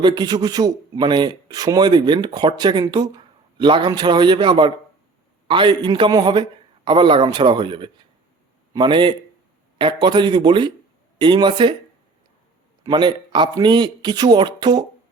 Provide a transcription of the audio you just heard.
তবে কিছু কিছু মানে সময় দেখবেন খরচা কিন্তু লাগাম ছাড়া হয়ে যাবে, আবার আয় ইনকামও হবে, আবার লাগাম ছাড়া হয়ে যাবে। মানে এক কথা যদি বলি, এই মাসে মানে আপনি কিছু অর্থ